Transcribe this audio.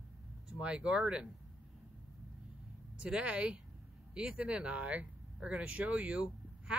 To my garden. Today, Ethan and I are going to show you how.